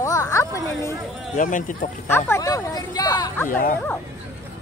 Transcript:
Wah, apa ni? Ya, main TikTok kita. Apa tu? TikTok? Apa Iya. Tu?